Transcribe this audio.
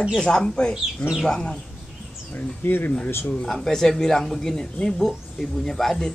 Aja sampai sumbangan. Kirim dari Solo. Sampai saya bilang begini, nih Bu, ibunya Pak Adit.